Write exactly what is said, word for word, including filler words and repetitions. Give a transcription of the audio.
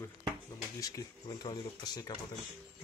Do modliszki, ewentualnie do ptasznika potem.